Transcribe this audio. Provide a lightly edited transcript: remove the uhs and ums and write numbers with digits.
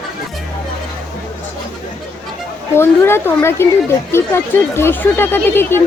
বন্ধুরা, তোমরা কিন্তু দেখতেই পাচ্ছ 150 টাকা থেকে কিন্তু।